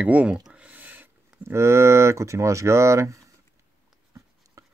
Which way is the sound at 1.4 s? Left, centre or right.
Right.